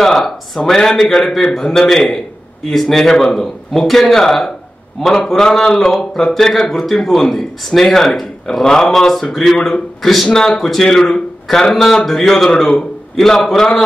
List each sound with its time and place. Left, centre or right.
0.0 s a man's voice: centre